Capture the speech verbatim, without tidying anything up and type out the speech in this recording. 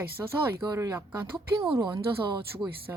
있어서 이거를 약간 토핑으로 얹어서 주고 있어요.